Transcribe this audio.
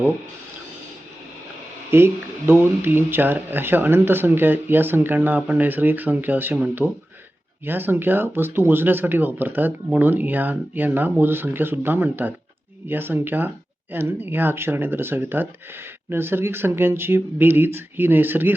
1, 2, 3, 4 अशा अनंत संख्या, या संख्यांना आपण नैसर्गिक संख्या असे म्हणतो. ह्या संख्या वस्तू मोजण्यासाठी वापरतात, म्हणून यांना मोजसंख्यासुद्धा म्हणतात. या संख्या एन ह्या अक्षराने दर्शवितात. नैसर्गिक संख्यांची बेरीज ही नैसर्गिक.